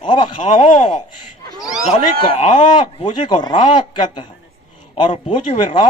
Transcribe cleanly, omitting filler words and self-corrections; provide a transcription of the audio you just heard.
अब खामोश, जली को आग बुझी को राख कहते हैं और बुझी हुई राख।